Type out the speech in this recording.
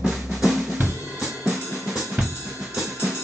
(no speech)